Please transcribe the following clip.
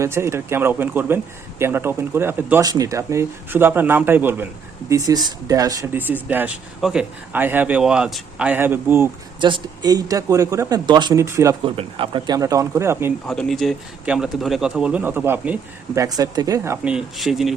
রয়েছে, এটার camera open করবেন। ক্যামেরাটা ওপেন করে আপনি 10 মিনিট আপনি শুধু আপনার নামটাই বলবেন, this is dash, this is dash, okay, I have a watch, I have a book. Just এইটা করে করে আপনি 10 minute fill up করবেন। আপনার ক্যামেরাটা অন করে আপনি হয়তো নিজে ক্যামেরাতে ধরে কথা বলবেন, অথবা আপনি ব্যাক সাইড থেকে আপনি সেই জিনিস।